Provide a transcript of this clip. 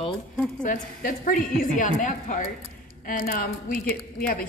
So that's pretty easy on that part. And we have a